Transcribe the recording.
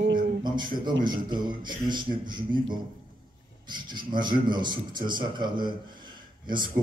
Mam świadomość, że to śmiesznie brzmi, bo przecież marzymy o sukcesach, ale ja z